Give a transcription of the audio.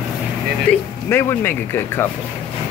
They would make a good couple.